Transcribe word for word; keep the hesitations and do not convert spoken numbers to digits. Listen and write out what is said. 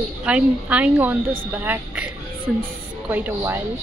I'm eyeing on this bag since quite a while.